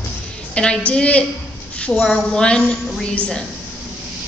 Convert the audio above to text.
And I did it for one reason.